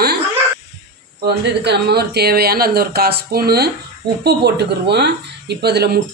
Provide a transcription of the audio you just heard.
இப்போ வந்து இதுக்கு நம்ம ஒரு தேவையான அந்த ஒரு 1/4 ஸ்பூனு உப்பு போட்டுக்கிடுவோம். இப்போ இதில்.